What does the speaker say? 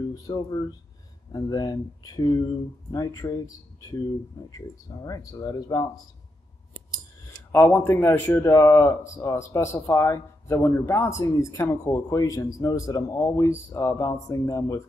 Silvers, and then 2 nitrates, 2 nitrates. All right, so that is balanced. One thing that I should specify is that when you're balancing these chemical equations, notice that I'm always balancing them with